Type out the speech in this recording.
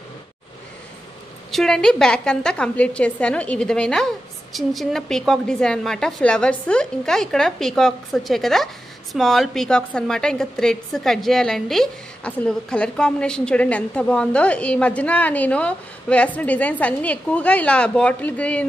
చూడండి, బ్యాక్ అంతా కంప్లీట్ చేశాను. ఈ విధమైన చిన్న చిన్న పీకాక్ డిజైన్ అనమాట. ఫ్లవర్స్, ఇంకా ఇక్కడ పీకాక్స్ వచ్చాయి కదా, స్మాల్ పీకాక్స్ అనమాట. ఇంకా థ్రెడ్స్ కట్ చేయాలండి. అసలు కలర్ కాంబినేషన్ చూడండి ఎంత బాగుందో. ఈ మధ్యన నేను వేసిన డిజైన్స్ అన్నీ ఎక్కువగా ఇలా బాటిల్ గ్రీన్.